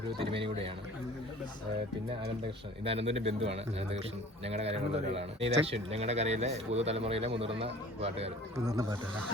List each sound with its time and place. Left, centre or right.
0.3 s speech: centre
2.8 s speech: centre